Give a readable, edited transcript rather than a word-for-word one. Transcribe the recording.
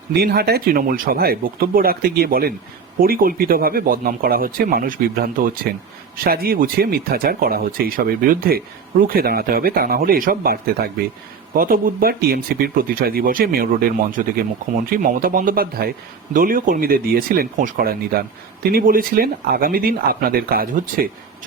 দিনহাটায় তৃণমূল সভায় বক্তব্য রাখতে গিয়ে বলেন, পরিকল্পিতভাবে বদনাম করা হচ্ছে, মানুষ বিভ্রান্ত হচ্ছেন, সাজিয়ে গুছিয়ে মিথ্যাচার করা হচ্ছে, এইসবের বিরুদ্ধে রুখে দাঁড়াতে হবে, তা না হলে এসব বাড়তে থাকবে। গত বুধবার টিএমসিপির প্রতিষ্ঠা দিবসে মেয়র রোডের মঞ্চ থেকে মুখ্যমন্ত্রী মমতা বন্দ্যোপাধ্যায় দলীয় কর্মীদের দিয়েছিলেন ফোঁস করার নিদান। তিনি বলেছিলেন, আগামী দিন আপনাদের কাজ হচ্ছে।